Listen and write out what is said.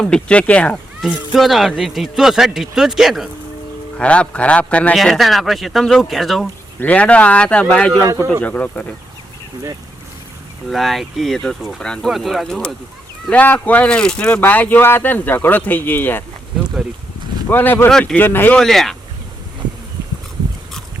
ઢીચો કે હા. ઢીચો તો ઢીચો સર, ઢીચો જ કે. ખરાબ ખરાબ કરી નાખે. ઘેર તાણ આપણે શેતમ જવું, ઘેર જવું. લેડો આ તા બાય જોવાનું ખોટો ઝઘડો કર્યો. લાયકી એ તો છોકરાને તો શું હતું રાજુ, શું હતું? લે આ કોઈ નહીં, વિષ્ણુભાઈ બાય જોવા હતા ને ઝઘડો થઈ ગયો યાર. એવું કર્યું? કોને પેલો ઢીચો નહીં? ઢીચો લ્યા.